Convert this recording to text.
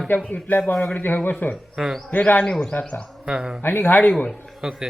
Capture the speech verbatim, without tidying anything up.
त्या इथल्या पावलाकडे ते वसत हां हे राणी वस आता हां हां आणि घाडी वस. ओके.